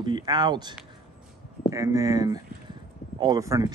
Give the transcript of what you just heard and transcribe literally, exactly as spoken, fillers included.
Be out, and then all the furniture.